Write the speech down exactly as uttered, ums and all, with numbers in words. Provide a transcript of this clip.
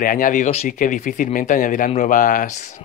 Añadidos y que difícilmente añadirán nuevas.